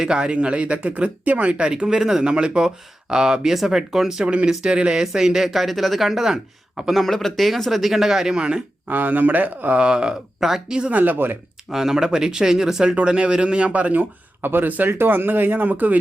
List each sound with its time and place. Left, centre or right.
0.0 s speech: centre
2.2 s speech: centre
4.2 s speech: right
6.9 s speech: centre
8.4 s speech: centre
8.9 s speech: right
9.7 s speech: centre
10.9 s speech: right
11.7 s speech: centre; by 16.0 s right